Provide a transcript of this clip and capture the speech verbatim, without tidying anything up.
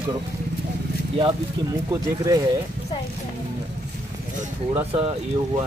करो। ये आप इसके मुंह को देख रहे हैं, थोड़ा सा ये हुआ।